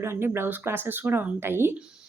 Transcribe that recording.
అండి. Blouse classes కూడా ఉంటాయి.